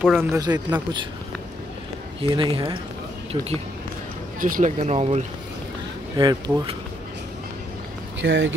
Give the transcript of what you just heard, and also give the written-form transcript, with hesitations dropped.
अंदर से इतना कुछ ये नहीं है क्योंकि just like the normal airport. क्या है कि।